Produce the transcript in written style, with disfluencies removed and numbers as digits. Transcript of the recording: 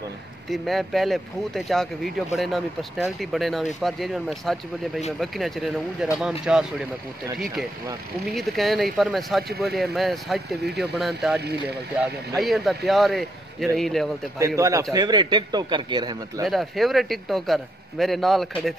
تے میں پہلے پھوہ تے چا کے ویڈیو بݨینا ہمی، پرسنالٹی بݨینا ہمی، پر جیڑھی میں سچ ٻولے بھئی میں ٻکریاں چرینا، اوں جیڑھا عوام چا چھوڑے میکوں تے، ٹھیک ہے۔ امید کہیں نہیں، پر میں سچ ٻولے، میں سچ تے ویڈیو بݨان تے اڄ ایں لیول تے آ ڳیا۔ بھائی دا پیار ہے جیڑھا ایں لیول تے بھائی۔ تے تہاݙا فیورٹ ٹک ٹاکر کیڑھا ہے مطلب؟ میرا فیورٹ ٹک ٹاکر میرے نال کھڑے۔